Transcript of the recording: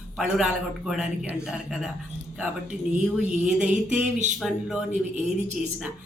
పళ్ళు రాలగొట్టుకోవడానికి అంటారు కదా. కాబట్టి నీవు ఏదైతే విశ్వంలో నీవు ఏది చేసినా.